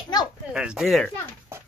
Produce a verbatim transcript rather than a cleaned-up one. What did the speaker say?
No. Hey, stay there.